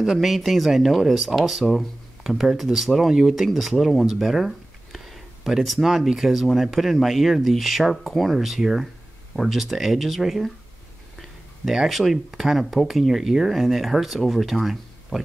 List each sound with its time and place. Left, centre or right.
0.0 s speech: centre